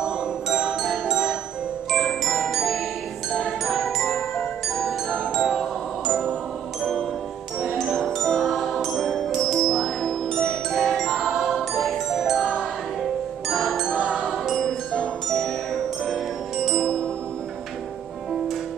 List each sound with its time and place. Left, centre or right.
0.0 s music: centre
1.9 s glockenspiel: centre
2.5 s music: centre
13.5 s music: centre
14.0 s music: centre
14.6 s music: centre